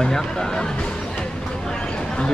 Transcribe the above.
Kebanyakan.